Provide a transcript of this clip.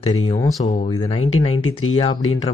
தெரியும். ஸோ இது 1993 அப்படின்ற.